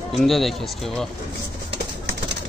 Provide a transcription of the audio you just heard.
कुंदे देखे इसके, वाह।